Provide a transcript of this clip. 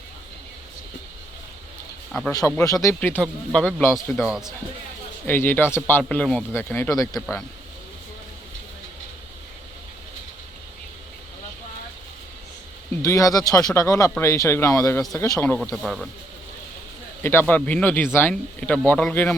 আপনার সবগুলোর সাথেই পৃথকভাবে ব্লাউজ পিস দেওয়া আছে। এই যে এটা হচ্ছে পার্পেলের মধ্যে দেখেন, এটাও দেখতে পারেন। 2600 টাকা হলে আপনারা এই শাড়িগুলো আমাদের কাছ থেকে সংগ্রহ করতে পারবেন। এটা আবার ভিন্ন ডিজাইন, এটা বটল গ্রিনের।